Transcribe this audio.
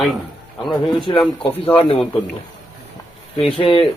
আমরা ভেবেছিলাম কফি খাওয়ার নেমন্তন্ন, তো এসে।